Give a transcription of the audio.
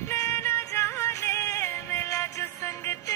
नैना जाने मिला जो संग।